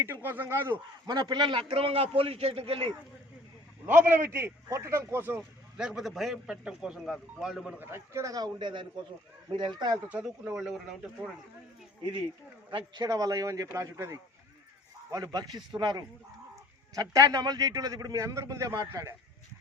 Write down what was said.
చేయటం కోసం కాదు, మన పిల్లల్ని అక్రమంగా పోలీస్ స్టేషన్కి వెళ్ళి లోపల పెట్టి కొట్టడం కోసం, లేకపోతే భయం పెట్టడం కోసం కాదు. వాళ్ళు మనకు రక్షణగా ఉండేదానికోసం. మీరు వెళ్తా వెళ్తా చదువుకున్న వాళ్ళు ఎవరైనా ఉంటే చూడండి, ఇది రక్షణ వలయం అని చెప్పి రాసి ఉంటుంది. వాళ్ళు భక్షిస్తున్నారు, చట్టాన్ని అమలు చేయటం లేదు. ఇప్పుడు మీ అందరి ముందే మాట్లాడా.